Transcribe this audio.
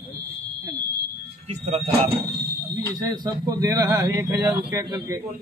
किस तरह का लाभ है? अभी जैसे सबको दे रहा है 1000 रुपया करके।